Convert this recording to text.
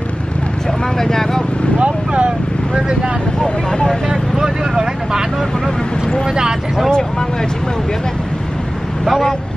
Triệu mang về nhà không? Không, về nhà thì mua xe thôi chứ ở đây là bán thôi, còn đâu mình mua về nhà chạy số. Triệu mang về 90 Hồng Tiến này. Đâu không?